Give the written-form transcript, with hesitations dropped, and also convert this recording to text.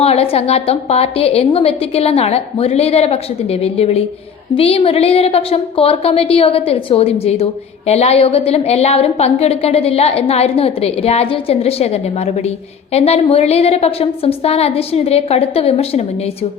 ചങ്ങാത്തം പാർട്ടിയെ എങ്ങും എത്തിക്കില്ലെന്നാണ് മുരളീധര പക്ഷത്തിന്റെ വെല്ലുവിളി. വി മുരളീധര പക്ഷം കോർ കമ്മിറ്റി യോഗത്തിൽ ചോദ്യം ചെയ്തു. എല്ലാ യോഗത്തിലും എല്ലാവരും പങ്കെടുക്കേണ്ടതില്ല എന്നായിരുന്നു അത്രേ രാജീവ് ചന്ദ്രശേഖരന്റെ മറുപടി. എന്നാൽ മുരളീധര പക്ഷം സംസ്ഥാന അധ്യക്ഷനെതിരെ കടുത്ത വിമർശനം ഉന്നയിച്ചു.